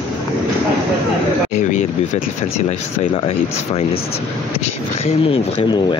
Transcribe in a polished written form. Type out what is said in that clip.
هي ال buvette ال fancy lifestyle at its finest، داكشي vraiment vraiment.